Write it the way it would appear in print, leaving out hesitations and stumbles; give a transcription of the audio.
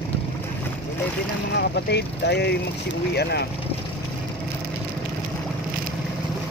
11 na mga kapatid, tayo ay magsiuwian na.